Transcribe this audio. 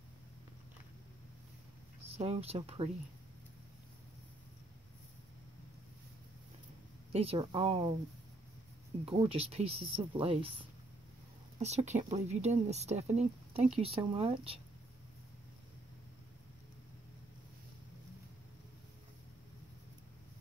So, so pretty. These are all gorgeous pieces of lace. I still can't believe you done this, Stephanie. Thank you so much.